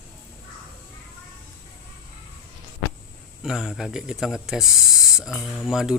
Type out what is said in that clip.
Nah, kagek kita ngetes madu.